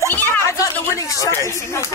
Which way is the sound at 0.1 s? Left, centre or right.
Left.